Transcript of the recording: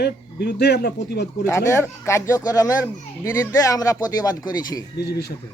বিরুদ্ধে আমরা প্রতিবাদ করেছিলাম। তাদের কার্যক্রমের বিরুদ্ধে আমরা প্রতিবাদ করেছি। বিজেপির সাথে।